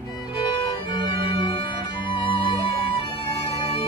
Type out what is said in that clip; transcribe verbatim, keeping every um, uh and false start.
(no speech)